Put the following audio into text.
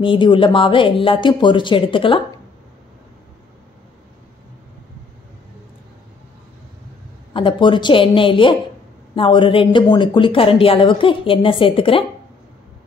மீதி உள்ள மாவை எல்லாத்தையும் பொரிச்சு எடுத்துக்கலாம். அந்த பொரிச்ச எண்ணெயிலேயே நான் ஒரு 2-3 குழிக்கரண்டி அளவுக்கு எண்ணெய் சேர்த்துக்கிறேன்.